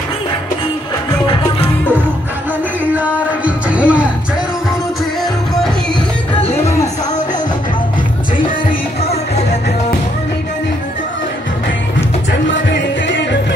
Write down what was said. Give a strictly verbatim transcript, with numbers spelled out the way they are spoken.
చెరువును చేరుకొని. చివరి పాటలతో.